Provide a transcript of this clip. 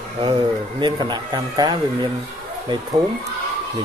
មានគណៈកម្មការវាមានមេភូមិ។